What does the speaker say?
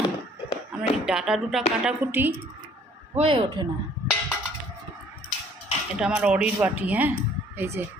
আমার এই ডাটা ডুটা কাটাকুটি হয়ে ওঠে না। এটা আমার অরির বাটি, হ্যাঁ, এই যে।